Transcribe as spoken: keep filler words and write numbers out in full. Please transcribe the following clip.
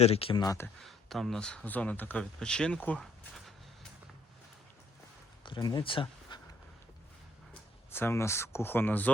Чотири кімнати. Там у нас зона така відпочинку. Криниця. Це в нас кухонна зона.